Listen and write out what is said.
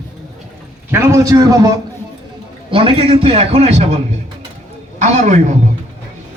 কেন বলছি অভিভাবক? অনেকে কিন্তু এখন এসে বলবে আমার অভিভাবক।